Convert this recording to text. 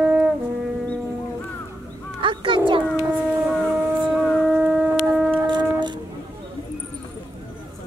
赤ちゃん。